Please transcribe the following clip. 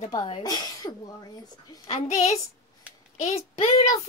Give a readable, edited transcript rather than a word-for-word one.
The bow. Warriors. And this is Beautiful.